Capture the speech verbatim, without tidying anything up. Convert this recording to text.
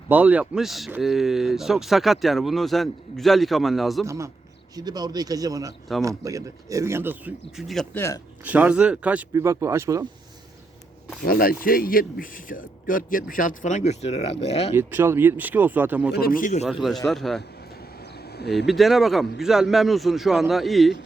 Bal yapmış. Ee, çok sakat yani. Bunu sen güzel yıkaman lazım. Tamam. Şimdi ben orada yıkayacağım onu. Tamam. Bak evin yanında su, üçüncü katta ya. Şarjı kaç? Bir bak aç bakalım. Vallahi şey yetmiş dört yetmiş altı falan gösterir herhalde ya. yetmiş altı yetmiş iki olsun zaten motorumuz şey gösteriyor arkadaşlar. He. Ee, bir dene bakalım. Güzel, memnunsun şu anda, iyi.